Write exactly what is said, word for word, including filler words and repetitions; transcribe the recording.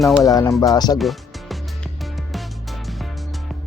Wala nang basag oh.